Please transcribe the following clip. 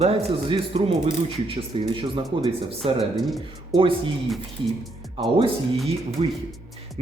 Складається зі струмоведучої частини, що знаходиться всередині, ось її вхід, а ось її вихід.